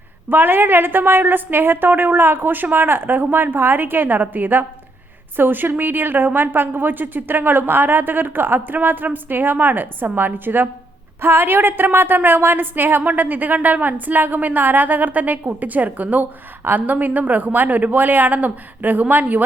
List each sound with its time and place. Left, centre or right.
0.3 s a woman's voice: right